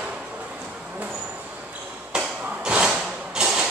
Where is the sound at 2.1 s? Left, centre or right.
Centre.